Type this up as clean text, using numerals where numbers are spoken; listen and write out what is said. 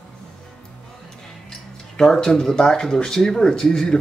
Starts into the back of the receiver. It's easy to